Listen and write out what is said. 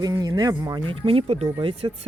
Ні, не обманюють. Мені подобається це.